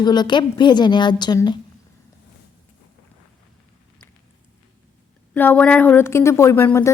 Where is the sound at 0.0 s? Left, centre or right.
Centre.